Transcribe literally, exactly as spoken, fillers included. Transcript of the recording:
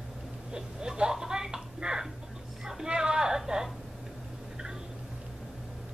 You, you what, mate? Yeah, right, okay.